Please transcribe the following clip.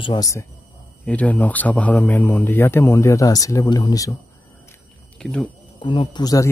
আছে। এইটোৱে নক্সা পাহাৰৰ মেইন মন্দিৰ। ইয়াতে মন্দিৰ এটা আছিলে বুলি শুনিছোঁ, কিন্তু কোনো পূজাৰী।